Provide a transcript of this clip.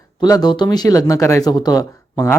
तुला गौतमीशी लग्न करायचं होतं, मग.